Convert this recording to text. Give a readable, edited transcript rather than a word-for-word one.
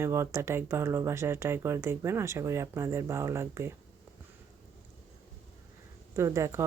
ভর্তাটা একবার হলো বাসায় ট্রাই করে দেখবেন, আশা করি আপনাদের ভালো লাগবে। তো দেখা।